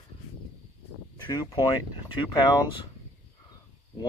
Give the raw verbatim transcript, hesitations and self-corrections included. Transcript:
two point two pounds,